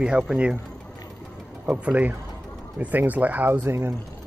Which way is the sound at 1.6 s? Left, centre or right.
Centre.